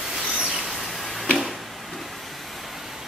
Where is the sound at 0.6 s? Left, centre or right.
Centre.